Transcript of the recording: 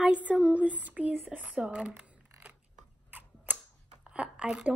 Buy some Wispies, so I don't.